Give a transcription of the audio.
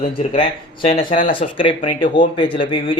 பதிஞ்சிருக்கிறேன். So என்ன சேனலை subscribe பண்ணிவிட்டு ஹோம் பேஜில் போய் வீடியோ.